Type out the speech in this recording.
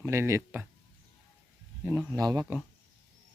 Maliliit pa. Yun oh, lawak oh.